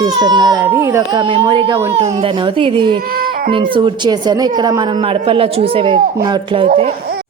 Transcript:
తీస్తున్నారు. అది ఇదొక మెమొరీగా ఉంటుంది అనేది ఇది నేను షూట్ చేశాను. ఇక్కడ మనం మడపల్లో చూసేటట్లయితే.